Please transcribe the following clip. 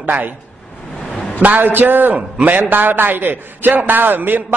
ដៃ ដើរជើង មិនមែនដើរដៃទេ។ អញ្ចឹងដើរឲ្យមាន